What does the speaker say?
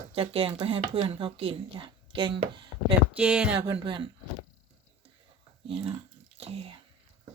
จะแกงไปให้เพื่อนเขากินจ้ะแกงแบบเจนะเพื่อนๆ นี่นะเจ